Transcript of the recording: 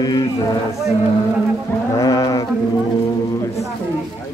A Santa Cruz.